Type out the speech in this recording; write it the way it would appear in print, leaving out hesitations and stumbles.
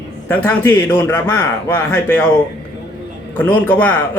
ทั้งที่โดนดราม่าว่าให้ไปเอา คนโน้นก็ว่า